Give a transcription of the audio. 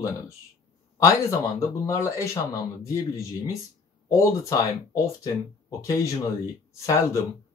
Kullanılır. Aynı zamanda bunlarla eş anlamlı diyebileceğimiz all the time, often, occasionally, seldom,